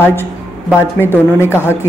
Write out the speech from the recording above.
आज बाद में दोनों ने कहा कि।